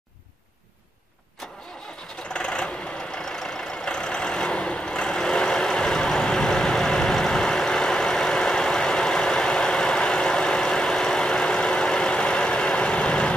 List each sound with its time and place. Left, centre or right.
1.4 s vehicle: centre
2.3 s vehicle: left